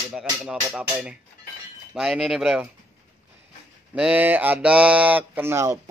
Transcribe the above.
Gunakan knalpot apa ini? Nah ini nih bro. Ini ada knalpot.